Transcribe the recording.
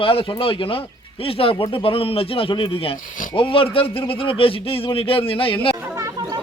வேலை சொல்ல வைக்கணும், பீஸ்டாக போட்டு பண்ணணும்னு வச்சு நான் சொல்லிட்டு இருக்கேன். ஒவ்வொருத்தரும் திரும்ப திரும்ப பேசிட்டு இது பண்ணிட்டே இருந்தீங்கன்னா என்ன?